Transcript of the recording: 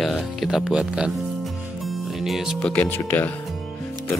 Ya, kita buatkan. Nah, ini sebagian sudah.